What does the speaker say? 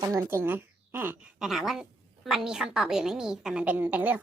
จำนวนจริงนะแต่ถามว่ามันมีคำตอบอื่นไหมมี แต่มันเป็นเรื่อง